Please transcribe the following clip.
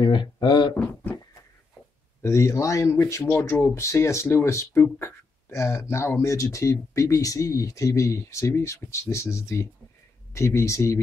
Anyway, the Lion, Witch and Wardrobe C.S. Lewis book, now a major BBC TV series, which this is the TV